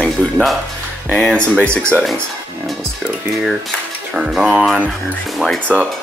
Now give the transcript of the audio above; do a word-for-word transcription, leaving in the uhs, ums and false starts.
Booting up and some basic settings. And let's go here, turn it on. Here it lights up.